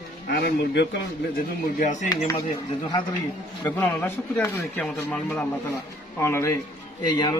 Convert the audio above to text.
Añárar murubbi ókkol, zedún murubbi asé, iyar mazé zedún házir óiye, beggún onorar cúkuriya gorí, kiyamotor maçor mazé Allah taala onore ei yián.